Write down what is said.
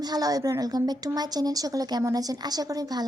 Hello everyone, welcome back to my channel. সকলে কেমন আছেন? আশা করি ভালো।